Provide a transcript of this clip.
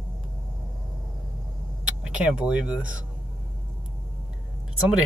I can't believe this. Did somebody